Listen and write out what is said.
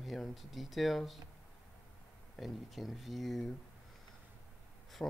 Here into details, and you can view from.